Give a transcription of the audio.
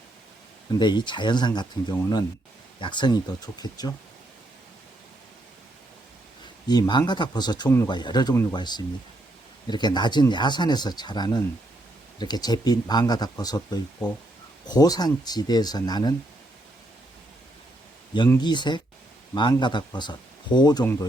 근데 이 자연산 같은 경우는 약성이 더 좋겠죠. 이 만가닥 버섯 종류가 여러 종류가 있습니다. 이렇게 낮은 야산에서 자라는 이렇게 잿빛 만가닥 버섯도 있고, 고산지대에서 나는 연기색 만가닥 버섯 보종도.